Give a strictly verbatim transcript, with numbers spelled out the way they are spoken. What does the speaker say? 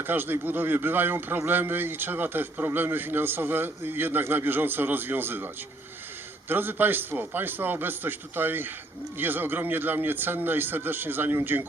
Każdej budowie bywają problemy i trzeba te problemy finansowe jednak na bieżąco rozwiązywać. Drodzy Państwo, Państwa obecność tutaj jest ogromnie dla mnie cenna i serdecznie za nią dziękuję.